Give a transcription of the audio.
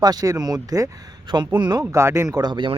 পাশের মধ্যে সম্পূর্ণ গার্ডেন করা হবে। যেমন।